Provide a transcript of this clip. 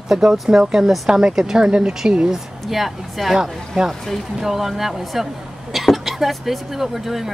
The goat's milk in the stomach, it turned into cheese. Yeah, exactly. Yeah. So you can go along that way. So that's basically what we're doing.